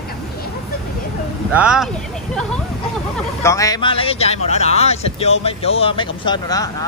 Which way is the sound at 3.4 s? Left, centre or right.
Centre.